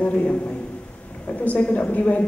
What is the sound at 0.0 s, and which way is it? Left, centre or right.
A man's voice, left.